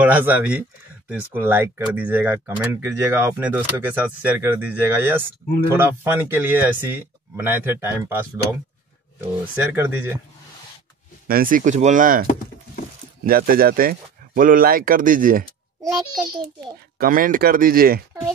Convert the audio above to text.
थोड़ा सा भी, तो इसको लाइक कर दीजिएगा, कमेंट कीजिएगा, अपने दोस्तों के साथ शेयर कर दीजिएगा। यस, थोड़ा फन के लिए ऐसी बनाए थे time pass blog, तो शेयर कर दीजिए। नैन्सी कुछ बोलना है जाते जाते? बोलो लाइक कर दीजिए, लाइक कर दीजिए, कमेंट कर दीजिए।